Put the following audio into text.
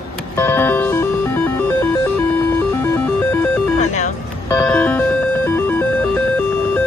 Come on now.